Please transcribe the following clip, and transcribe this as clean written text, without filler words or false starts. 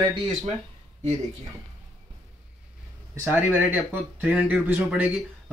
Variety इसमें, ये देखिए, ये सारी वैरायटी आपको 390 रुपीज़ में पड़ेगी।